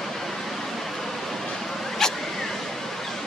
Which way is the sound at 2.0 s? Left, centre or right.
Centre.